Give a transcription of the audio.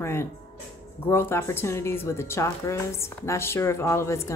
Growth opportunities with the chakras. Not sure if all of it's going